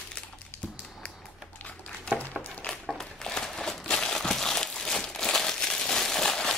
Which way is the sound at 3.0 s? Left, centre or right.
Centre.